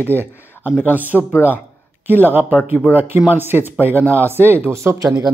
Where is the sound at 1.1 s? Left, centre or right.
Left.